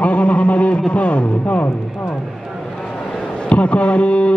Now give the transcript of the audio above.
آقا محمد گیتار تکاوری.